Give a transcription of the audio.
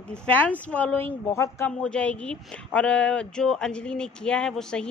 Fans following बहुत कम हो जाएगी। और जो अंजलि ने किया है वो सही।